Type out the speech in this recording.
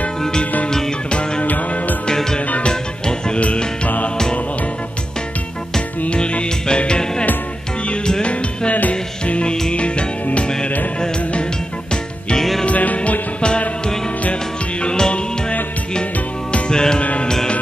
Bizonyítvánnyal kezembe a zöld fák alatt lépegetek, jövőm felé s nézek mereven. Érzem, hogy pár könnycsepp csillan meg két szememen.